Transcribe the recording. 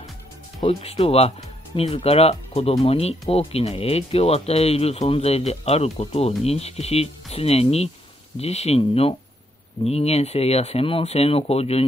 保育士とは、自ら子どもに大きな影響を与える存在であることを認識し、常に自身の人間性や専門性の向上。